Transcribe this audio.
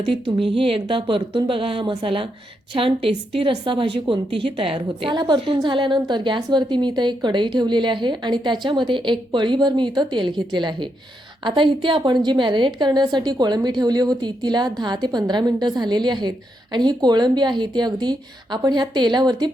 ती तुम्हीही एकदा परतून बघा हा मसाला, छान टेस्टी रस्सा भाजी कोणतीही तयार होते. मसाला परतून झाल्यानंतर गॅसवरती मी इथं एक कढई ठेवलेली आहे आणि त्याच्यामध्ये एक पळीभर मी इथं तेल घेतलेलं आहे. आता इथे आपण जी मॅरिनेट करण्यासाठी कोळंबी ठेवली होती तिला 10 ते 15 मिनटं झालेली आहेत आणि ही कोळंबी आहे ती अगदी आपण ह्या तेलावरती.